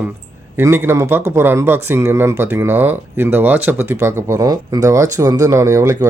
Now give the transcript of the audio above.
இன்றைக்கி நம்ம பார்க்க போகிற அன்பாக்சிங் என்னன்னு பார்த்தீங்கன்னா, இந்த வாட்சை பற்றி பார்க்க போகிறோம். இந்த வாட்ச் வந்து நான் எவ்வளோக்கு